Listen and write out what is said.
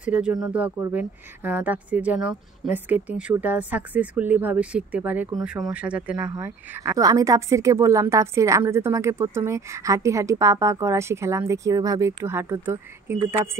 তাফসিরের জন্য দোয়া করবেন, তাফসির যেন স্কেটিং শুটা সাকসেসফুলিভাবে শিখতে পারে, কোনো সমস্যা যাতে না হয়। তো আমি তাফসিরকে বললাম, তাফসির আমরা যে তোমাকে প্রথমে হাঁটি হাঁটি পা পা করা শিখালাম, দেখি ওইভাবে একটু হাঁটো তো, কিন্তু তাফসির।